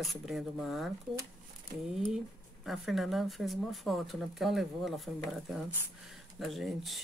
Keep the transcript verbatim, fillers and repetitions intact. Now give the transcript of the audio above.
A sobrinha do Marco. E a Fernanda fez uma foto, né? Porque ela levou, ela foi embora até antes da gente.